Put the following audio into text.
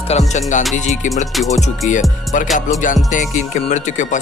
करमचंद गांधी जी की मृत्यु हो चुकी है। पर क्या आप लोग जानते हैं कि इनके मृत्यु के